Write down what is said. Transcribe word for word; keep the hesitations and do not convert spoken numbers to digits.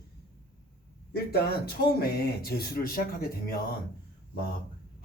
일단 처음에 재수를 시작하게 되면 막